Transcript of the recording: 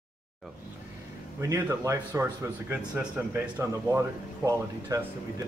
We knew that LifeSource was a good system based on the water quality test that we did